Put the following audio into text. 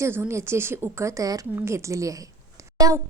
धुवून याची अशी उकळ तयार करून घेतलेली आहे. त्या.